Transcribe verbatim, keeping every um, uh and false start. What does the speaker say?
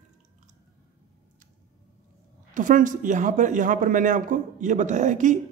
तो फ्रेंड्स यहाँ पर यहाँ पर मैंने आपको ये बताया है कि।